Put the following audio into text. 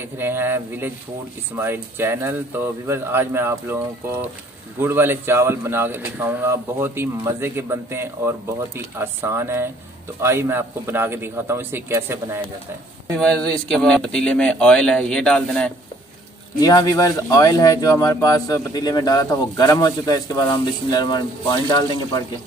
देख रहे हैं village food Ismail channel. तो व्यूअर्स, आज मैं आप लोगों को गुड़ वाले चावल बना के दिखाऊंगा। बहुत ही मज़े के बनते हैं और बहुत ही आसान है। तो आइए मैं आपको बना के दिखाता हूँ इसे कैसे बनाया जाता है। व्यूअर्स, इसके बाद पतीले में ऑयल है, ये डाल देना है। जी हाँ व्यूअर्स, ऑयल है जो हमारे पास पतीले में डाला था वो गर्म हो चुका है। इसके बाद हम बिस्मिल्लाह पानी डाल देंगे पड़ के।